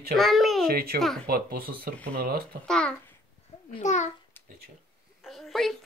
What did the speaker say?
Mami, și aici e ocupat. Poți să săr până la asta? Da. Nu. Da. De ce? Păi.